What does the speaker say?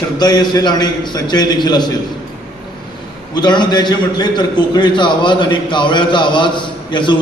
श्रद्धाही असेल आणि सच्चाई देखील असेल. उदाहरण द्यायचे म्हटले तर कोकळीचा आवाज आणि कावळ्याचा आवाज याचं.